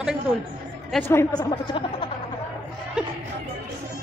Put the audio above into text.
Utol. Yan siya yung kasama ko siya.